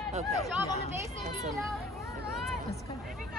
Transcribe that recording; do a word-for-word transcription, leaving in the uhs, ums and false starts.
Okay. Yeah. That's a, maybe that's That's good.